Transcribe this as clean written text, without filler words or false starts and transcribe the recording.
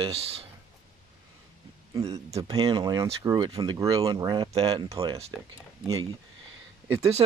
The panel, I unscrew it from the grill and wrap that in plastic. Yeah, if this